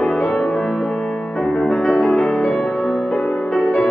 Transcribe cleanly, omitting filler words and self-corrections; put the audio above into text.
(no speech)